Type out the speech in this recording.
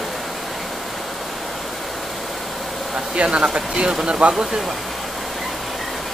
Kasihan anak kecil, bener bagus sih, Pak.